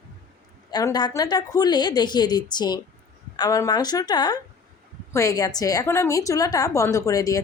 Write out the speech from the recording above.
এখন ঢাকনাটা খুলে দেখিয়ে দিচ্ছি, আমার মাংসটা হয়ে গেছে। এখন আমি চুলাটা বন্ধ করে দিয়ে।